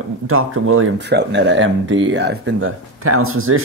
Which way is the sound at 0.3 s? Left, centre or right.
Right.